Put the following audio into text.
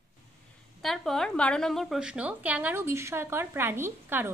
তারপর 12 নম্বর প্রশ্ন, ক্যাঙ্গারু বিস্ময়কর প্রাণী কারণ।